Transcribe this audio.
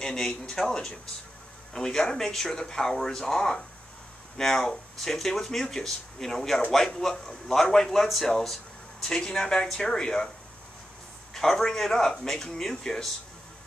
Innate intelligence. And we got to make sure the power is on. Now, same thing with mucus. You know, we got a lot of white blood cells taking that bacteria, covering it up, making mucus.